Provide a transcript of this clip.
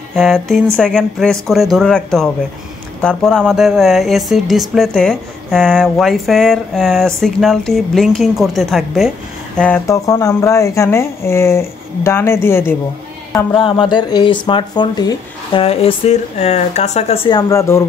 3 second press করে ধরে রাখতে হবে। তারপর আমাদের এসির ডিসপ্লেতে ওয়াইফাইয়ের সিগন্যালটি ব্লিঙ্কিং করতে থাকবে। তখন আমরা এখানে ডানে দিয়ে দেব। আমরা আমাদের এই স্মার্টফোনটি এসির কাছাকাছি আমরা ধরব।